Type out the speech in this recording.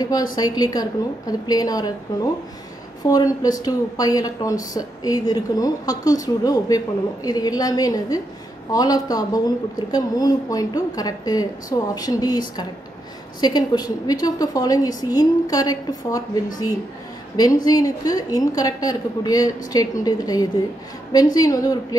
கண்டிப்பாக சைக்ளிக்காக இருக்கணும், அது பிளேனாக இருக்கணும், 4n + 2 pi electrons இது இருக்கணும், ஹக்கிள்ஸ் ரூலை ஒபே பண்ணணும். இது எல்லாமே என்னது? All of the அபவ்னு கொடுத்துருக்க மூணு பாயிண்ட்டும் correct. So option D is correct. Second question, which of the following is incorrect for benzene? பென்சீனுக்கு இன்கரெக்டாக இருக்கக்கூடிய ஸ்டேட்மெண்ட் இதில் எது? பென்சீன் வந்து ஒரு